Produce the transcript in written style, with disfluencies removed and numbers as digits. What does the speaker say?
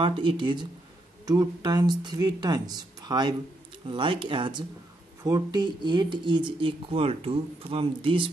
It is 2 times 3 times 5, like as 48 is equal to, from this.